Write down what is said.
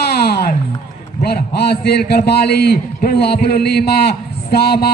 Berhasil kembali 25 sama.